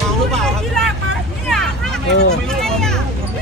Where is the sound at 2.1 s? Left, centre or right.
Left.